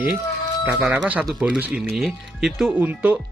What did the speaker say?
Rata-rata satu bolus ini itu untuk